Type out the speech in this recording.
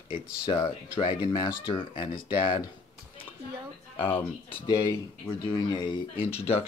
It's Dragonmaster and his dad. Yep. Today we're doing a introduction.